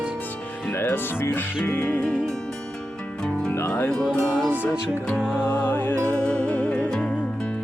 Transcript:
Не спіши, най вона зачекає.